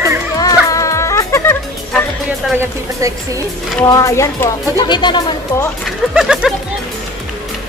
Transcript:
Ako po yung talaga Tita Sexy. Wow, ayan po. Pakita naman po.